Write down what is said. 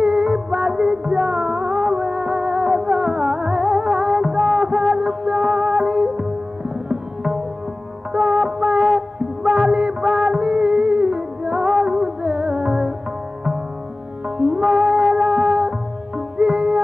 बल जावे गौहर प्यारी तो पे बलि बलि जाऊं दे मेरा।